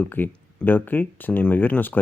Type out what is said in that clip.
Білки. Білки – це неймовірно складні.